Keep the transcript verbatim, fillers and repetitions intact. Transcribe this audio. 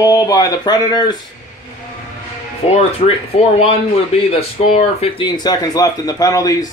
Goal by the Predators. four three, four one will be the score. fifteen seconds left in the penalties.